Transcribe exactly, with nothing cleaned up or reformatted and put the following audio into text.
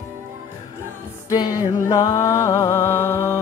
In love.